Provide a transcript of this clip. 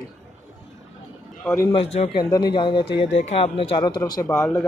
और इन मस्जिदों के अंदर नहीं जाने देते। ये देखा आपने, चारों तरफ से बाड़ लगा।